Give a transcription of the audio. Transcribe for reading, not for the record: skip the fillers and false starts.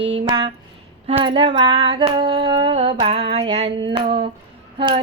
मा हलवा ग बायांनो.